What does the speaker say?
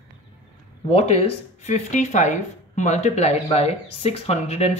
What is 55 multiplied by 650?